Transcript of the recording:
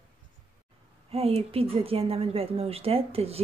ها هي البيتزا ديالنا من بعد ما وجدات. تجي.